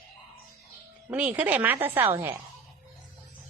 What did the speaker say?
มื้อนี้คือได้มาแต่เช้าแท้